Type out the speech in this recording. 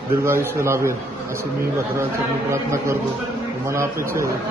दीर्घायुष्य लाभेल अशी मी भद्राचरणी प्रार्थना करतो. मला अपेक्षा आहे.